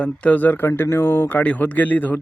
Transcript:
तो जर कंटिन्यू काडी होत गेली होत.